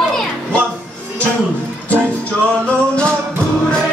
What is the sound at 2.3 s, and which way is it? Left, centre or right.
Music, centre.